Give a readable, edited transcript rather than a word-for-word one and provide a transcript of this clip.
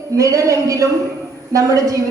നിഴലെങ്കിലും നമ്മുടെ ജീവിതത്തിൽ.